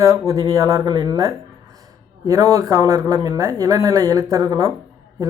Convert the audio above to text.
உதவியாளர்கள் இல்லை, இரவு காவலர்களும் இல்லை, இளநிலை எழுத்தர்களும் இல்லை.